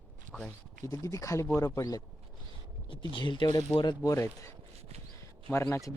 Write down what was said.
काय इथं किती खाली बोरं पडलेत, किती घेल तेवढे बोरच बोर आहेत मरणाचे.